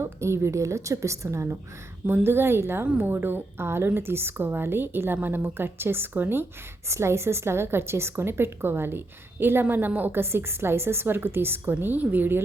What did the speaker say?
ఈ వీడియోలో చూపిస్తున్నాను. ముందుగా ఇలా 3 ఆలుని తీసుకోవాలి. ఇలా మనము కట్ చేసుకొని స్లైసెస్ లాగా కట్ చేసుకొని పెట్టుకోవాలి. ఇలా మనము ఒక 6 స్లైసెస్ వరకు తీసుకొని వీడియో.